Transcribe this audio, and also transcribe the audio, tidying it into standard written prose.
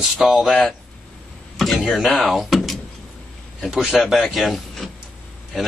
Install that in here now and push that back in, and